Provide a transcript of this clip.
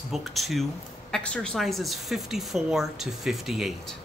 Book 2, exercises 54 to 58.